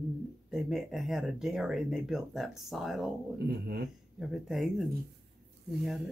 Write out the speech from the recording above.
They had a dairy, and they built that silo and everything, and we had.